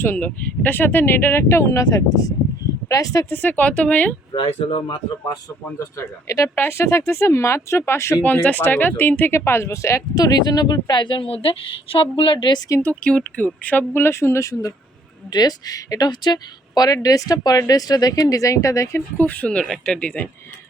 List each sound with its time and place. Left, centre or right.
0.0 s speech: left
1.8 s speech: left
3.2 s speech: left
4.3 s speech: left
5.8 s speech: left
6.6 s speech: left
8.2 s speech: left
10.2 s a woman's voice: left
12.8 s speech: centre; by 14.7 s left
15.3 s speech: left
19.1 s speech: left